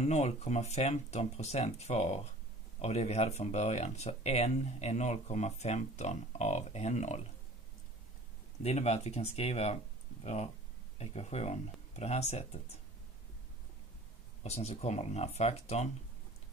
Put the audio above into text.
0,15% kvar av det vi hade från början. Så N är 0,15 av N0. Det innebär att vi kan skriva vår ekvation på det här sättet. Och sen så kommer den här faktorn.